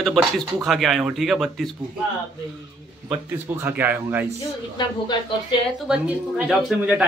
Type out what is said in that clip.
तो 32 पू खा के आया हूँ, ठीक है, 32 पू, 32 पू खा के आया हूँ गाइस। क्यों इतना भूखा कब से है तू? 32 पू खा जब से मुझे।